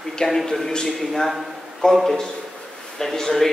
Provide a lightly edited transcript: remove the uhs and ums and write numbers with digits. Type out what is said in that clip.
We can introduce it in a context that is related.